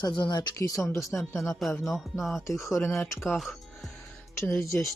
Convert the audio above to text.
Sadzoneczki są dostępne na pewno na tych ryneczkach, czy gdzieś.